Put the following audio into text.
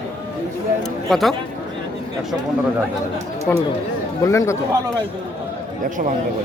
কত? 115 যাবে। 15 বললেন, কত? 100 ভাঙতে।